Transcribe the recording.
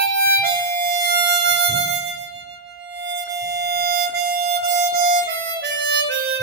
(no speech)